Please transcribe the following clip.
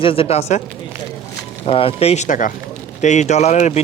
যেটা আছে 23 টাকা, $23।